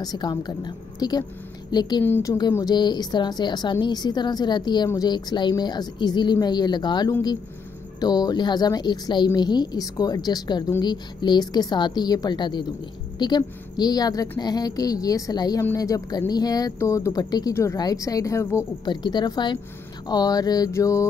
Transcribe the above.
से काम करना, ठीक है। लेकिन चूँकि मुझे इस तरह से आसानी इसी तरह से रहती है, मुझे एक सिलाई में इजीली मैं ये लगा लूँगी, तो लिहाजा मैं एक सिलाई में ही इसको एडजस्ट कर दूँगी, लेस के साथ ही ये पलटा दे दूँगी, ठीक है। ये याद रखना है कि ये सिलाई हमने जब करनी है तो दुपट्टे की जो राइट साइड है वो ऊपर की तरफ आए और जो